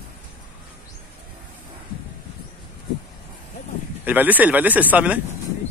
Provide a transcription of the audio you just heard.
Ele vai descer, sabe, né?